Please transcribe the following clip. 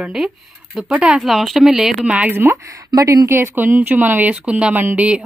అండి. దుప్పటా అసలు అవసరమే లేదు maximum, but in case కొంచెం మనం వేసుకుందామండి.